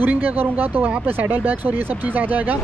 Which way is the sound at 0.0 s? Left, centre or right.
Right.